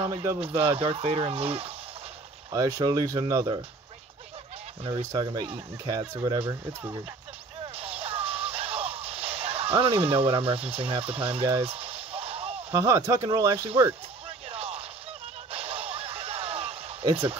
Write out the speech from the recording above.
Comic dub of Darth Vader and Luke. I shall eat another. Whenever he's talking about eating cats or whatever. It's weird. I don't even know what I'm referencing half the time, guys. Haha, tuck and roll actually worked. It's a